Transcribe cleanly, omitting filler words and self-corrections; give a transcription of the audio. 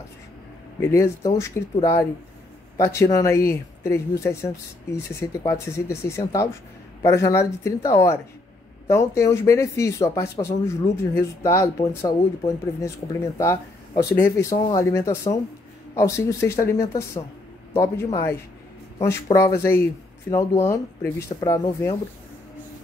Beleza? Então o escriturário tá tirando aí 3.764,66 centavos para a jornada de 30 horas. Então tem os benefícios, a participação dos lucros no resultado, plano de saúde, plano de previdência complementar, auxílio refeição, alimentação, auxílio sexta alimentação. Top demais. Então as provas aí, final do ano, prevista para novembro.